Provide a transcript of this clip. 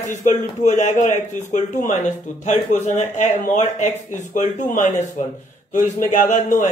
Equal to 2 हो जाएगा और x equal to -2। Third question है mod x equal to -1, तो इसमें क्या होगा, नो।